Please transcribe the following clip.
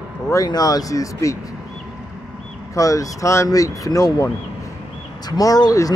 Right now as you speak. Because time waits for no one. Tomorrow is